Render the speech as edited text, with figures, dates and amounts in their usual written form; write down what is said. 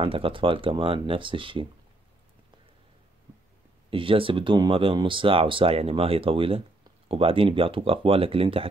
عندك أطفال كمان نفس الشيء. الجلسة بتدوم ما بين نص ساعة وساعة، يعني ما هي طويلة. وبعدين بيعطوك أقوالك اللي أنت.